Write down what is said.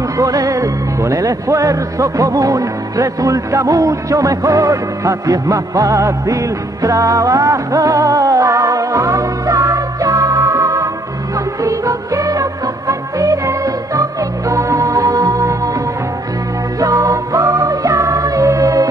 Con él, con el esfuerzo común, resulta mucho mejor, así es más fácil trabajar. Vamos allá, contigo quiero compartir el domingo. Yo voy a ir.